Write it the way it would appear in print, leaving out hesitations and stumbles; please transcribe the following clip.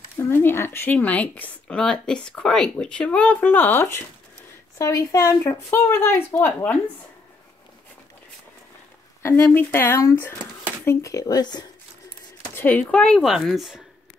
And then it actually makes like this crate, which are rather large. So we found 4 of those white ones. And then we found, I think it was 2 grey ones.